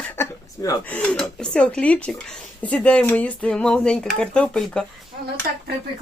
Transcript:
Смятку, смятку. Все, хлібчик. Сідаємо їсти, молоденька картопелька. Воно так припекло.